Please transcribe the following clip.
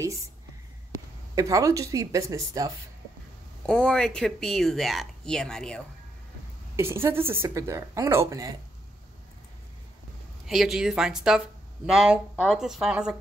It'd probably just be business stuff. Or it could be that. Yeah, Mario. It seems like there's a zipper there. I'm gonna open it. Hey, Yoshi, did you find stuff? No, all I just found is a